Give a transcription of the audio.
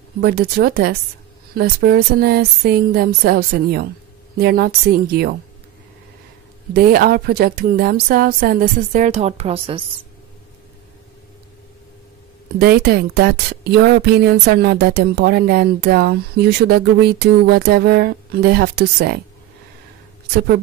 But the truth is, this person is seeing themselves in you. They are not seeing you. They are projecting themselves, and this is their thought process. They think that your opinions are not that important and you should agree to whatever they have to say. So